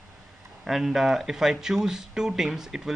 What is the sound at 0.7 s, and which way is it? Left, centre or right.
Speech, centre.